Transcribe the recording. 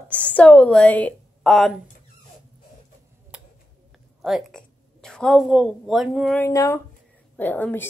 It's so late. Like 12:01 right now. Wait, let me.